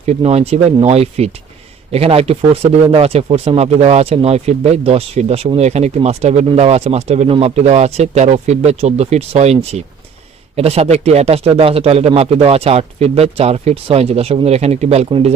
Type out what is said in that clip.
Fit 9 inch by 9 fit. এখানে আরেকটি ফোর্সের ডিজাইন দেওয়া আছে, ফোর্সের মাপটি দেওয়া আছে 9 feet by 10 fit. দর্শক বন্ধু, এখানে একটি মাস্টার বেডরুম দেওয়া আছে, মাস্টার বেডরুম মাপটি দেওয়া আছে 13 feet by 14 fit 6 ইঞ্চি। এটার সাথে একটি অ্যাটাচ দেওয়া আছে, টয়লেটের মাপটি দেওয়া আছে 8 feet by 4 fit 6 ইঞ্চি। দর্শক বন্ধুরা, এখানে একটি ব্যালকনি ডিজাইন।